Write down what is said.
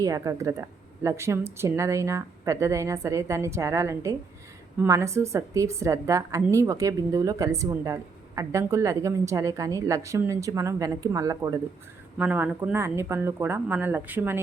ఏకాగ్రత. లక్ష్యం చిన్నదైనా పెద్దదైనా సరే దాన్ని చేరాలంటే మనసు, శక్తి, శ్రద్ధ అన్నీ ఒకే బిందువులో కలిసి ఉండాలి. అడ్డంకులు అధిగమించాలే కానీ లక్ష్యం నుంచి మనం వెనక్కి మళ్ళకూడదు. మనం అనుకున్న అన్ని పనులు కూడా మన లక్ష్యం అనే.